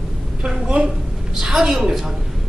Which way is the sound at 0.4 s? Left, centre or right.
Right.